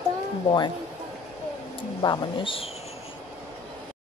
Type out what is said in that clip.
Bueno, vámonos.